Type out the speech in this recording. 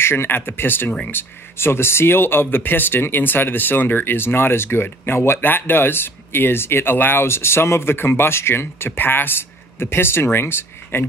At the piston rings. So the seal of the piston inside of the cylinder is not as good. Now what that does is it allows some of the combustion to pass the piston rings and